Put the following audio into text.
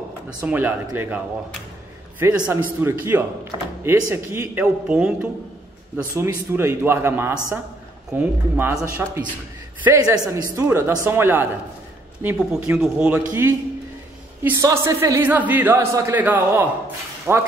Dá só uma olhada que legal, ó. Fez essa mistura aqui, ó. Esse aqui é o ponto da sua mistura aí do argamassa com o massa chapisco. Fez essa mistura, dá só uma olhada. Limpa um pouquinho do rolo aqui. E só ser feliz na vida, olha só que legal, ó. Ó.